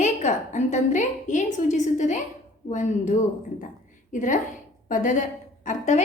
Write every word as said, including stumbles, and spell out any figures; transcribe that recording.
ಏಕ ಅಂತಂದರೆ ಏನು ಸೂಚಿಸುತ್ತದೆ? ಒಂದು ಅಂತ. ಇದರ ಪದದ ಅರ್ಥವೇ.